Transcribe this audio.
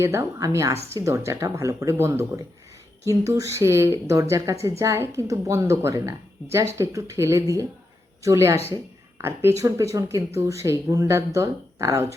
দাও, আমি আসছি দরজাটা ভালো করে বন্ধ করে। কিন্তু সে দরজার কাছে যায়, কিন্তু বন্ধ করে না, জাস্ট একটু ঠেলে দিয়ে চলে আসে। আর পেছন পেছন কিন্তু সেই গুন্ডার দল তারাও।